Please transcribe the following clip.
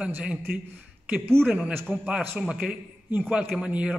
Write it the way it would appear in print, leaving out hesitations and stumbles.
Tangenti, che pure non è scomparso, ma che in qualche maniera